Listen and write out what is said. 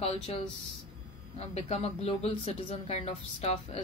Cultures, become a global citizen kind of stuff.